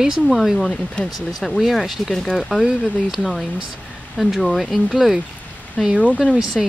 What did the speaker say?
The reason why we want it in pencil is that we are actually going to go over these lines and draw it in glue. Now you're all going to be seeing